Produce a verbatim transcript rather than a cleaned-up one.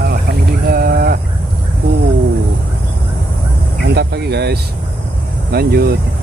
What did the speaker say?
Alhamdulillah. Uh, mantap lagi guys. Lanjut.